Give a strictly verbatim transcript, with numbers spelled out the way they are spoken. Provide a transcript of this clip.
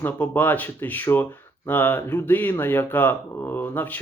Побачити, що людина, яка навчається,